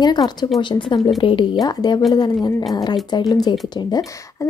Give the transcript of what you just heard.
ഇങ്ങനെ കുറച്ച് പോർഷൻസ് നമ്മൾ ബ്രേഡ് ചെയ്യുക. അതേപോലെ തന്നെ ഞാൻ റൈറ്റ് സൈഡിലും ചെയ്തിട്ടുണ്ട്. അത്.